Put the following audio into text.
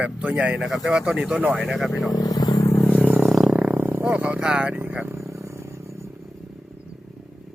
แบบตัวใหญ่นะครับ แต่ว่าตัวนี้ตัวหน่อยนะครับพี่น้อง โอ้เขาทาดีครับ